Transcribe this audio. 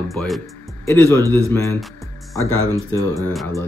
But it is what it is, man. I got them still, and I love.